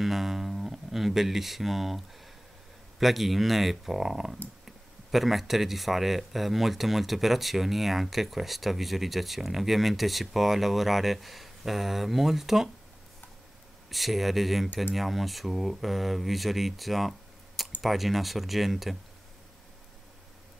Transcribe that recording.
Un bellissimo plugin e può permettere di fare molte molte operazioni e anche questa visualizzazione. Ovviamente si può lavorare molto. Se ad esempio andiamo su visualizza pagina sorgente.